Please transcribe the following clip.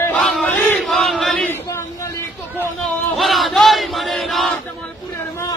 বাঙালি বাঙালি বাঙালি কখনো পরাজয় মানে না। জামালপুরের।